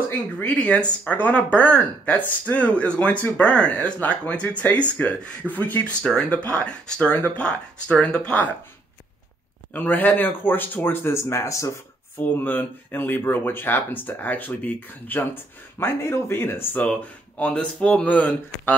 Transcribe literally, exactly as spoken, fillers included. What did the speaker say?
Ingredients are gonna burn. That stew is going to burn and it's not going to taste good if we keep stirring the pot, stirring the pot, stirring the pot. And we're heading, of course, towards this massive full moon in Libra, which happens to actually be conjunct my natal Venus. So on this full moon, uh,